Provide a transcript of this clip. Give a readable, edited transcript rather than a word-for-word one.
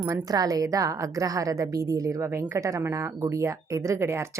ಮಂತ್ರಾಲಯದ ಅಗ್ರಹಾರದ ಬೀದಿಯಲ್ಲಿರುವ ವೆಂಕಟರಮಣ ಗುಡಿಯ ಎದುರುಗಡೆ.